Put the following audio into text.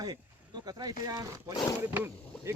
आहे तो कचरा इथे या पॉलिथिनमध्ये भरून एक.